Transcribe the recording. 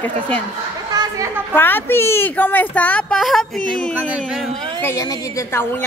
¿Qué está haciendo? ¿Qué está haciendo, papi? ¿Cómo está, papi? Estoy buscando el pelo. Es que ya me quité esta uña.